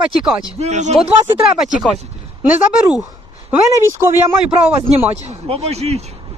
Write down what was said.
Тікати. От вас і треба тікати. Не заберу. Ви не військові, я маю право вас знімати. Поможіть!